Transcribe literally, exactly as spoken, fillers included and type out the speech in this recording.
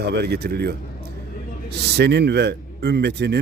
Haber getiriliyor. Senin ve ümmetinin.